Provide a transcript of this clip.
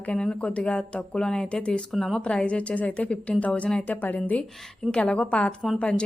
నేను కొద్దిగా తక్కువలోనే అయితే తీసుకున్నాము. ప్రైస్ వచ్చేసి అయితే 15,000 అయితే పడింది. ఇంకెలాగో పాత ఫోన్ పని.